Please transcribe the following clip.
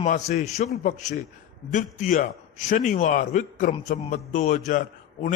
मासे शुक्ल पक्षे द्वितीया शनिवार विक्रम संवत 2079।